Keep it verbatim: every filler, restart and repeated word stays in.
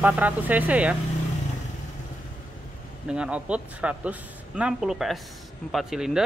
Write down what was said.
empat ratus cc ya. Dengan output seratus enam puluh P S empat silinder.